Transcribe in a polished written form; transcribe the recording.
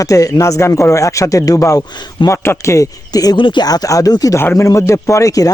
সাথে নাচ গান করো, একসাথে ডুবাও, মদ টদ খেয়ে, তো এগুলো কি আদৌ কি ধর্মের মধ্যে পড়ে কিনা?